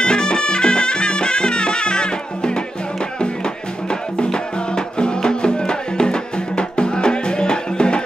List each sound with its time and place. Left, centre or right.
0.0 s music: left
4.2 s music: left